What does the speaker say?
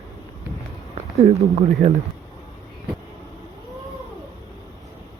এরকম করে খেলে।